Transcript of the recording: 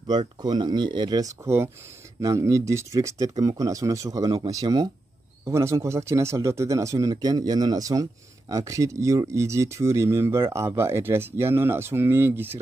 Birth-ko, nang·ni address-ko, nang·ni district, state gimikko na·songna show ka·gnok ma·siamo. Uko na·song kosakchina saldoatode na·song iano nikgen, iano na·song create your easy to remember ABHA address. Iano na·songni gisik